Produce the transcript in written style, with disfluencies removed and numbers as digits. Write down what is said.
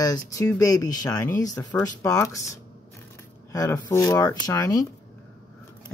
Has two baby shinies. The first box had a full art shiny.